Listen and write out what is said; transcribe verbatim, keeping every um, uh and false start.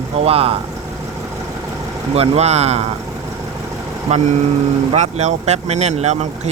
เพราะว่า เหมือนว่า มันรัดแล้วแป๊บไม่แน่นแล้วมันข